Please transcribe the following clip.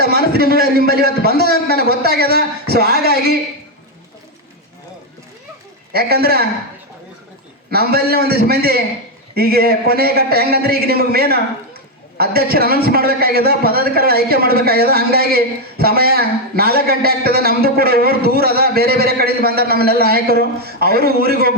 ಮನಸ್ಸು ನಿಮಗೆ ನಿಮ್ಮಲ್ಲಿ ಇವತ್ತು ಬಂದದ ಅಂತ ನನಗೆ ಗೊತ್ತಾಗ್ಯದ. ಸೊ ಹಾಗಾಗಿ ಯಾಕಂದ್ರ ನಮ್ಮಲ್ಲಿ ಒಂದಿಷ್ಟು ಮಂದಿ ಈಗ ಕೊನೆಯ ಘಟ್ಟ ಹೆಂಗಂದ್ರೆ, ಈಗ ನಿಮಗೆ ಮೇನ್ ಅಧ್ಯಕ್ಷರು ಅನೌನ್ಸ್ ಮಾಡ್ಬೇಕಾಗ್ಯದ, ಪದಾಧಿಕಾರಿ ಆಯ್ಕೆ ಮಾಡ್ಬೇಕಾಗ್ಯದ. ಹಂಗಾಗಿ ಸಮಯ 4 ಗಂಟೆ ಆಗ್ತದೆ. ನಮ್ದು ಕೂಡ ಊರು ದೂರ ಅದ, ಬೇರೆ ಬೇರೆ ಕಡೆಯಿಂದ ಬಂದಾರ ನಮ್ಮನ್ನೆಲ್ಲ ನಾಯಕರು. ಅವರು ಊರಿಗೆ.